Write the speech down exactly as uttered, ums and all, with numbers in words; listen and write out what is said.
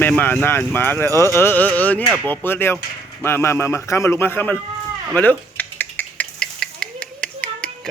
ไม่มานานมากเลยเออเออเออเออเนี่ยพอเปิดเร็วมามามามาข้ามมาลูกมาข้ามมามาเร็ว